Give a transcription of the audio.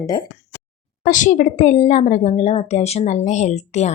പക്ഷേ ഇവിടുത്തെ എല്ലാ മൃഗങ്ങളും അത്യാവശ്യം നല്ല ഹെൽത്തിയാണ്.